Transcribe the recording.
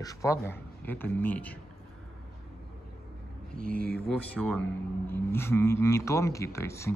Шпага — это меч. И вовсе он не тонкий, то есть.